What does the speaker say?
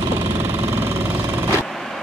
(no speech)